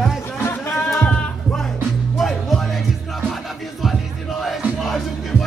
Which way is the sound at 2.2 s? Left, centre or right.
Centre.